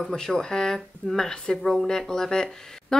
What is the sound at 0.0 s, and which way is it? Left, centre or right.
Speech, centre.